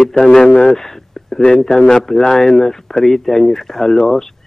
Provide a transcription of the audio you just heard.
Δεν ήταν απλά ένας πρύτανης καλός.